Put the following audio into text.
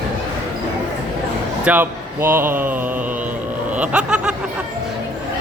Chop.